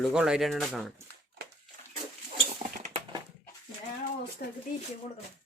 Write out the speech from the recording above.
കൊള്ളായിട്ടാണ് നടക്കണം. ഞാൻ ഓസ്കർക്ക് തീറ്റ കൊടുക്കണം.